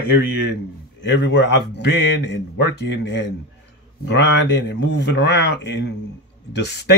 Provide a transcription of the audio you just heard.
Area and everywhere I've been and working and grinding and moving around in the state.